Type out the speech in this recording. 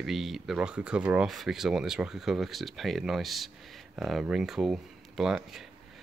The rocker cover off because I want this rocker cover because it's painted nice wrinkle black.